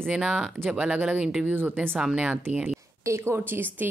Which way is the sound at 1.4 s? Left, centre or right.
Right.